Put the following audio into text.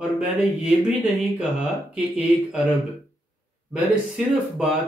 और मैंने ये भी नहीं कहा कि 1 अरब। मैंने सिर्फ बात।